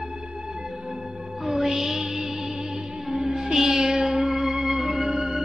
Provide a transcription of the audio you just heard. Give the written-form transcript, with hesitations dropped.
With you.